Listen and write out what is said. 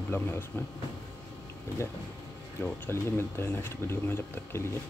Problem है उसमें, ठीक है। तो चलिए मिलते हैं नेक्स्ट वीडियो में, जब तक के लिए।